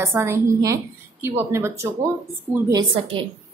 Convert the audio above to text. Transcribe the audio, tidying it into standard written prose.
पैसा नहीं है कि वो अपने बच्चों को स्कूल भेज सके।